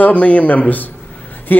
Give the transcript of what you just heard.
12 million members. He